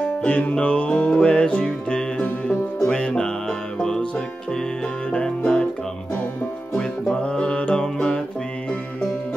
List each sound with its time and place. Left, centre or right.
0.0 s music: left; by 4.0 s centre
5.1 s music: left
6.7 s music: centre